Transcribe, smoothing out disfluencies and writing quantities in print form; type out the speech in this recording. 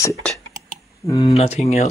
It. Nothing else.